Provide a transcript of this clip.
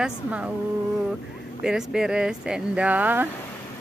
Mau beres-beres tenda.